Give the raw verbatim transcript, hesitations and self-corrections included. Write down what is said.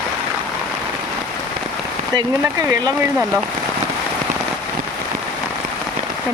തെങ്ങിനൊക്കെ വെള്ളം വീഴുന്നുണ്ടോ?